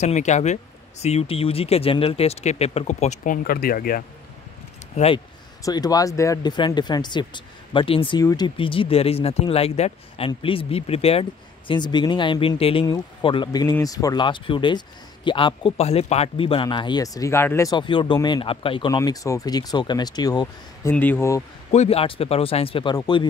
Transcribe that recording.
में क्या हुए, CUET UG के जनरल टेस्ट के पेपर को पोस्टपोन कर दिया गया, right. So it was there different different shifts, but in CUET PG there is nothing like that. And please be prepared. Since beginning I have been telling you, for beginning means for last few days, कि आपको पहले part B बनाना है। Yes, regardless of your domain, आपका economics हो, physics हो, chemistry हो, हिंदी हो, कोई भी आर्ट्स पेपर हो, साइंस पेपर हो, कोई भी।